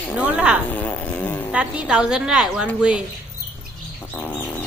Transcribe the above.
No lah. 30,000, right? One way.